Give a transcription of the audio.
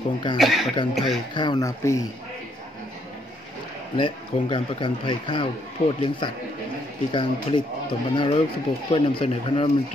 โครงการประกันภัยข้าวนาปี และโครงการประกันภัยข้าวโพดเลี้ยงสัตว์ ปีการผลิต 2566 เพื่อนำเสนอคณะรัฐมนตรี